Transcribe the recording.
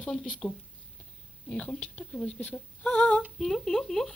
Телефон в піску. І хомчик також буде в піску. Ага, ну, ну, ну.